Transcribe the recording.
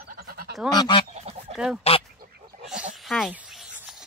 Go on. Go. Hi.